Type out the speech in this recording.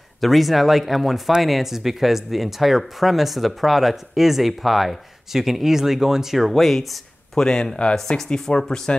The reason I like M1 Finance is because the entire premise of the product is a pie. So you can easily go into your weights, put in 64%